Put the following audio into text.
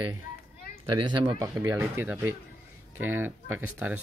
Tadinya saya mau pakai Biality tapi kayaknya pakai Star.